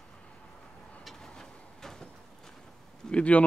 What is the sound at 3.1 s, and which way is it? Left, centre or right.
Speech, left.